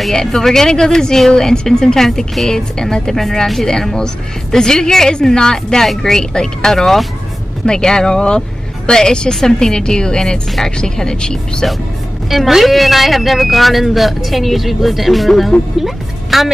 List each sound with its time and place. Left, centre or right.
0.1 s speech: centre
12.3 s a woman's voice: centre